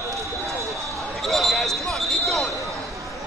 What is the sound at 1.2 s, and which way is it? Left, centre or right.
Basketball bounce, centre.